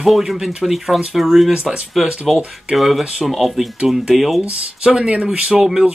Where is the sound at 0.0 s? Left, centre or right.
Centre.